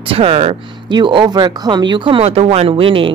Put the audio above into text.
You overcome. You come out the one winning.